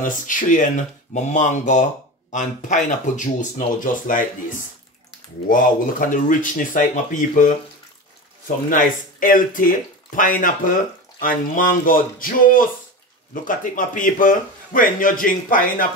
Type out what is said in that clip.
Strain my mango and pineapple juice now, just like this. Wow, look at the richness of it, my people. Some nice healthy pineapple and mango juice. Look at it, my people. When you drink pineapple.